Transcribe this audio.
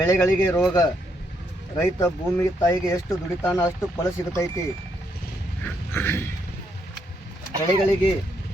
ಬೆಳೆಗಳಿಗೆ ರೋಗ. ರೈತ ಭೂಮಿ ತಾಯಿಗೆ ಎಷ್ಟು ದುಡಿತಾನ ಅಷ್ಟು ಫಲ ಸಿಗತೈತಿ. ಬೆಳೆಗಳಿಗೆ.